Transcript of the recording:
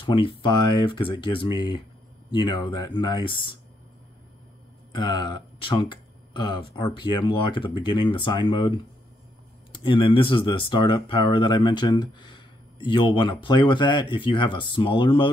25 because it gives me, you know, that nice chunk of RPM lock at the beginning, the sine mode. And then this is the startup power that I mentioned. You'll want to play with that. If you have a smaller motor,